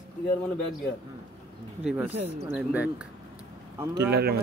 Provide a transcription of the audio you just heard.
Gear মানে back gear, reverse মানে back. আমরা।